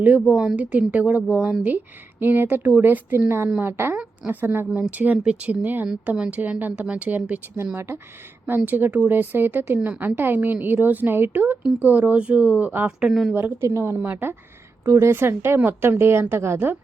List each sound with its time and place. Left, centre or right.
0.3 s speech: centre
0.5 s a woman's voice: right
8.4 s a woman's voice: right
9.7 s speech: centre
10.0 s a woman's voice: right
13.0 s speech: centre
13.3 s a woman's voice: right
13.7 s a woman's voice: right
14.0 s a woman's voice: right